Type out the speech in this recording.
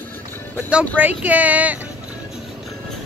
But don't break it.